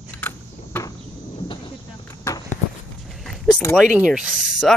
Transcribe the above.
This lighting here sucks.